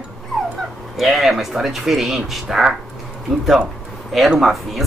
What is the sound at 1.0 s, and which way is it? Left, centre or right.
Speech, centre.